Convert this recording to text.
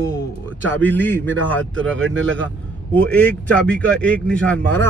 वो चाबी ली, मेरा हाथ रगड़ने लगा, वो एक चाबी का एक निशान मारा।